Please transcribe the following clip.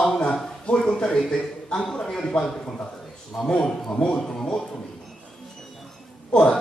Voi conterete ancora meno di quanto contate adesso, ma molto, ma molto, ma molto meno. Ora,